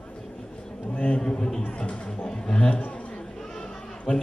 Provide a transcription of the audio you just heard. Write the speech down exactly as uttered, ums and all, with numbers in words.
แม่ยุวดีฝากมาบอกนะฮะ